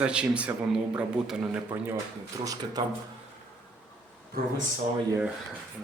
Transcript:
Чимся воно обработано, непонятно. Трошки там провисає.